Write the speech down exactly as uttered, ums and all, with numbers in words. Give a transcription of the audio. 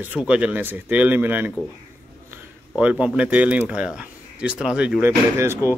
सूखा चलने से तेल नहीं मिला इनको, ऑयल पंप ने तेल नहीं उठाया। इस तरह से जुड़े पड़े थे इसको।